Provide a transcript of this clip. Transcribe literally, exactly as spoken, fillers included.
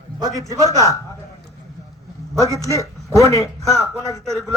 बघितली बर का, बघितली. कोण आहे? हा, कोणाची तरी.